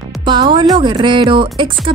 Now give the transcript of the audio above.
Paolo Guerrero, ex.